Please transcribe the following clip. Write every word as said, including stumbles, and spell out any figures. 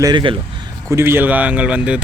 இருக்கല്ലോ குருவியல் காகங்கள் வந்து.